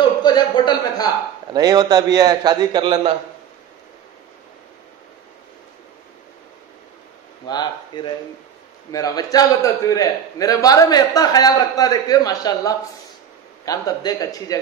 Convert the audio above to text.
उठ को जा होटल में खा। नहीं होता भी है, शादी कर लेना। वाह मेरा बच्चा को तो तू रे मेरे बारे में इतना ख्याल रखता, देख माशाअल्लाह। काम तब देख अच्छी जगह।